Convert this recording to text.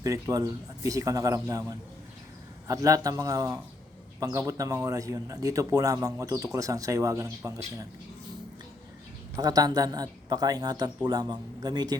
Spiritual at physical na karamdaman. At lahat ng mga panggamot ng mga orasyon, dito po lamang matutuklasan sa Hiwaga ng Pangasinan. Pakatandaan at pakaingatan po lamang, gamitin.